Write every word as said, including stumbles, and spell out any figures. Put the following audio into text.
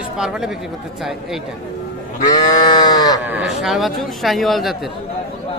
পার হলে বিক্রি করতে চাই। এইটা এটা ষাঁড় বাছুর, শাহিওয়াল জাতের।